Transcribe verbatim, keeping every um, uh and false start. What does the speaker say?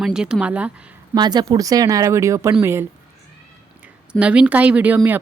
म्हणजे तुम्हाला माझा पुढचा येणारा व्हिडिओ पण मिळेल. नवीन काही व्हिडिओ मी.